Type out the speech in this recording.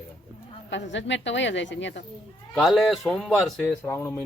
પાછો જજમેન્ટ તો વયો જાય છે ત્યાં તો. કાલે સોમવાર છે, શ્રાવણ મહિનો.